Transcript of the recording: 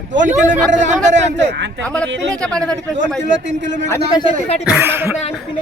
2 kilometre अंतर आहे आमचं. आम्हाला पिण्याच्या पाण्यासाठी प्रश्न पाहिजे. 2 किलो 3 किलोमीटर आम्ही काय शेतीसाठी पाणी मागत नाही, आम्ही.